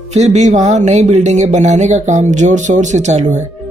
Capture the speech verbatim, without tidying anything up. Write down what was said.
फिर भी वहां नई बिल्डिंगें बनाने का काम जोर शोर से चालू है।